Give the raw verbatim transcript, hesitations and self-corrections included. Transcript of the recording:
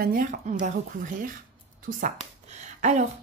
Manière, on va recouvrir tout ça. Alors,